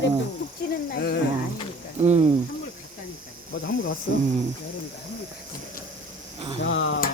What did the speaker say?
푹 찌는 날씨는 아니니까. 한물 갔다니까요. 맞아, 한번 갔어. 여름도 한물 갔어. 자.